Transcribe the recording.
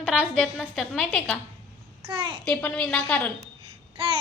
त्रास देत नसतात, माहितीये का? काय? ते पण विनाकारण. काय?